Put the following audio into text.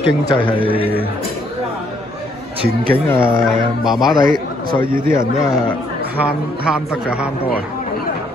經濟係前景啊麻麻地，所以啲人咧慳慳得就慳多啊。